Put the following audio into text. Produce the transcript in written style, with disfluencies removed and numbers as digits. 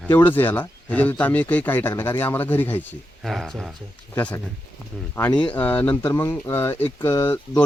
तेवढंच आहे याला. ह्याच्या व्यतिरिक्त आम्ही काही काही टाकलं, कारण की आम्हाला घरी खायची त्यासाठी. आणि नंतर मग एक दोन.